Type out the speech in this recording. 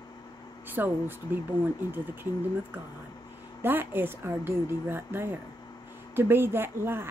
Souls to be born into the kingdom of God. That is our duty right there. To be that light.